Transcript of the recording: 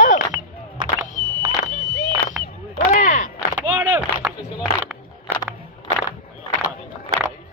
Bora! Bora!